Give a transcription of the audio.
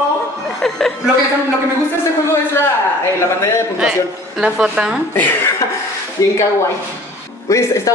Lo que me gusta de este juego es la pantalla de puntuación. La foto, ¿no? Bien kawaii. Oye, está